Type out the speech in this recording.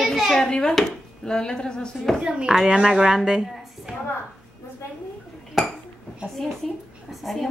Dice arriba las letras azules. Ariana Grande. Así, así.